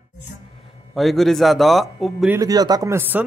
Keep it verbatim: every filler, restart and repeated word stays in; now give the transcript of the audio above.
Aí, gurizada, ó, o brilho que já tá começando.